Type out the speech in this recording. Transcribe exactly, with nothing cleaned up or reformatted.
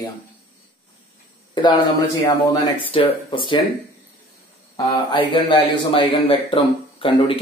ഇതാണ് നമ്മൾ ചെയ്യാൻ പോകുന്ന next question. Eigen വാല്യൂസും eigen വെക്ടറും കണ്ടുപിടിക്കാൻ.